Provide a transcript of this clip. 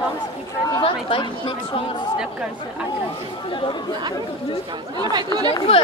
Wat byt net swanger is. Dik kouse, ek.